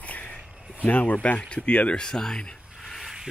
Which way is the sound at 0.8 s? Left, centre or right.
Left.